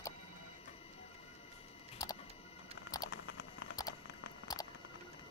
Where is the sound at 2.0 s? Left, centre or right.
Centre.